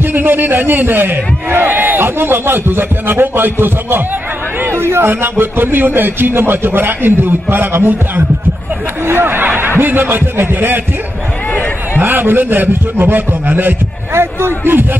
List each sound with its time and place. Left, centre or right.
0.0 s a man's voice: right
9.0 s a man's voice: right
12.0 s a man's voice: right
14.1 s a sound: right